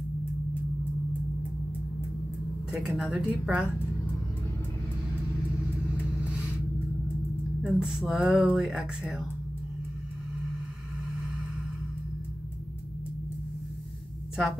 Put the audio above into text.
Take another deep breath and slowly exhale. Top